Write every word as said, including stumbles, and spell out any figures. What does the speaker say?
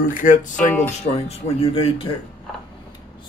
Get single strengths when you need to.